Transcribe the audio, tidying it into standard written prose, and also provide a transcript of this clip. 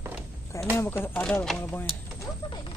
Kayaknya bekas ada lubang-lubangnya.